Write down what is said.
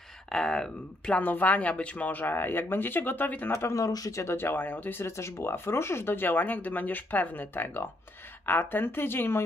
Planowania być może. Jak będziecie gotowi, to na pewno ruszycie do działania. To jest rycerz buław. Ruszysz do działania, gdy będziesz pewny tego. A ten tydzień, moi